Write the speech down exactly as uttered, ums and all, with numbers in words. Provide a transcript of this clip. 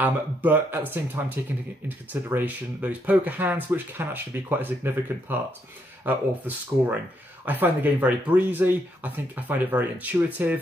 Um, but at the same time taking into consideration those poker hands, which can actually be quite a significant part uh, of the scoring. I find the game very breezy. I think I find it very intuitive.